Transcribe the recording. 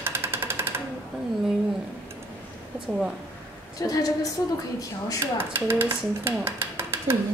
那你没用，太丑了。就它这个速度可以调是吧？丑的我心痛啊。这一。